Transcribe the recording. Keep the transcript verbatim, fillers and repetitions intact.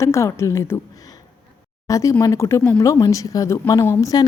కావటం లేదు. అది మన కుటుంబంలో మనిషి కాదు, మన వంశానికి.